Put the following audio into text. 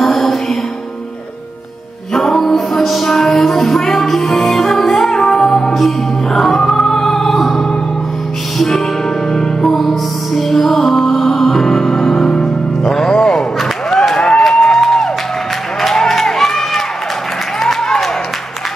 Love him. Long for a child that will give him their all, give it all. He wants it all. Oh.